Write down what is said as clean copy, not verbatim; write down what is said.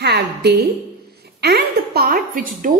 Have day, and the part which don't